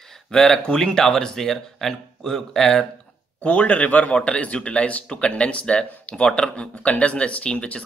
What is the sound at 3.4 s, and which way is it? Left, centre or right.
A man's voice, left.